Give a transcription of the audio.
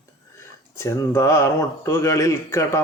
ചെന്താർമുട്ടുകളിൽ.